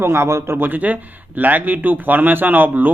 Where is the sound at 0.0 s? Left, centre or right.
Right.